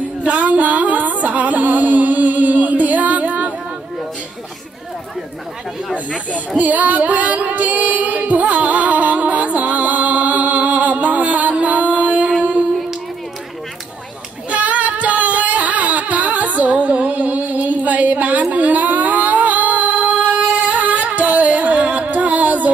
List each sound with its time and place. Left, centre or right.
0.3 s music: right
6.6 s female singing: right
14.5 s singing: right
18.5 s music: right